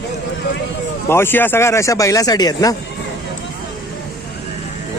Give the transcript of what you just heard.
मावशी, हा सगळ्या रशा बैलासाठी आहेत ना?